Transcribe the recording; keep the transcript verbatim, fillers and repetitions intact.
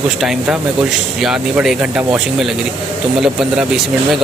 कुछ टाइम था, मेरे को याद नहीं, बट एक घंटा वॉशिंग में लगी थी, तो मतलब पंद्रह बीस मिनट में।